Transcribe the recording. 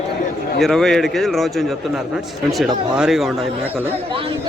27 కేజీలు రావచ్చు అని చెప్తున్నారు ఫ్రెండ్స్. ఫ్రెండ్స్, ఇక్కడ భారీగా ఉన్నాయి మేకలు.